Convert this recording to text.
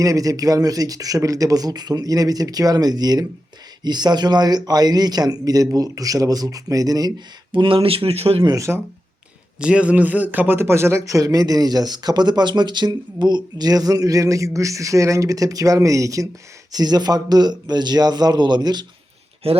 Yine bir tepki vermiyorsa iki tuşa birlikte basılı tutun. Yine bir tepki vermedi diyelim. İstasyon ayrıyken bir de bu tuşlara basılı tutmayı deneyin. Bunların hiçbiri çözmüyorsa cihazınızı kapatıp açarak çözmeyi deneyeceğiz. Kapatıp açmak için bu cihazın üzerindeki güç tuşu herhangi bir tepki vermediği için sizde farklı cihazlar da olabilir.